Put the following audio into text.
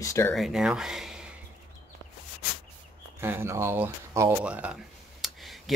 Start right now, and I'll give.